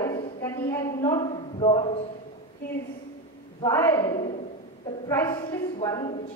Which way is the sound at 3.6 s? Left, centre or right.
Centre.